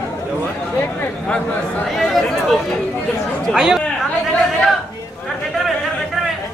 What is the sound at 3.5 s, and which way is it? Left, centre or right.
Speech, centre.